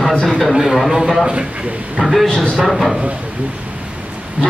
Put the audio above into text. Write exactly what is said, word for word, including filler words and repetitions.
हासिल करने वालों का प्रदेश स्तर पर।